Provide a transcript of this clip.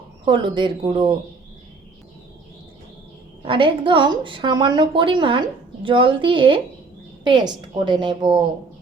হলুদের গুঁড়ো আর একদম সামান্য পরিমাণ জল দিয়ে পেস্ট করে নেব।